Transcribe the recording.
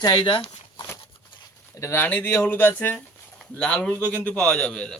চাহিদা। এটা রানী দিয়ে হলুদ আছে, লাল হলুদও কিন্তু পাওয়া যাবে।